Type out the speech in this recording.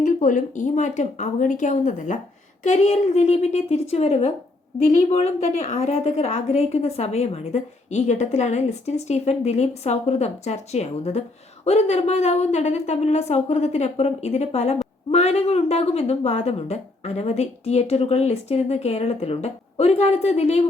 പോലും ഈ മാറ്റം അവഗണിക്കാവുന്നതല്ല. കരിയറിൽ ദിലീപിന്റെ തിരിച്ചുവരവ് ദിലീപോളം തന്നെ ആരാധകർ ആഗ്രഹിക്കുന്ന സമയമാണിത്. ഈ ഘട്ടത്തിലാണ് ലിസ്റ്റിൻ സ്റ്റീഫൻ ദിലീപ് സൗഹൃദം ചർച്ചയാവുന്നത്. ഒരു നിർമ്മാതാവും നടനും തമ്മിലുള്ള സൗഹൃദത്തിനപ്പുറം ഇതിന് പല മാനങ്ങളുണ്ടാകുമെന്നും വാദമുണ്ട്. അനവധി തിയേറ്ററുകൾ ലിസ്റ്റിൽ നിന്ന് കേരളത്തിലുണ്ട്. ഒരു കാലത്ത് ദിലീപ്